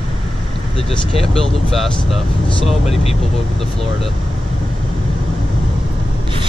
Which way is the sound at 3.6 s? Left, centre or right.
Centre.